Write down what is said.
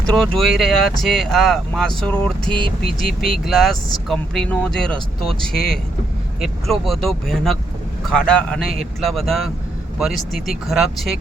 મિત્રો, જોઈ રહ્યા છે આ માસુ રોડથી પીજીપી ગ્લાસ કંપનીનો જે રસ્તો છે, એટલો બધો ભયાનક ખાડા અને એટલા બધા પરિસ્થિતિ ખરાબ છે.